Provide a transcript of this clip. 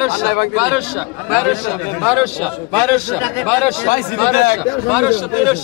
1200 1200 1200 1200 1200 1200 1300।